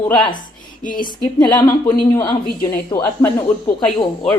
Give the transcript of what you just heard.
Oras. I-skip na lamang po ninyo ang video na ito at manood po kayo or